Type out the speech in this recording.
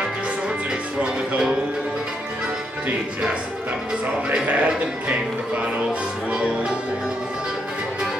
Their swords they swung with hoe. Teach asked if that was all they had, then came the final swow.